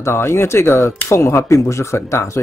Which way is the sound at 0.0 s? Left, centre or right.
Left.